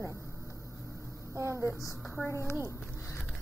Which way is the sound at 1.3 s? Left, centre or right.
Right.